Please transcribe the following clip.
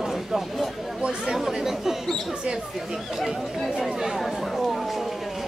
Pois semmonen selfie.